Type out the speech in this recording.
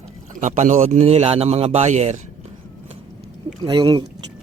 At mapanood nila ng mga buyer. Ngayong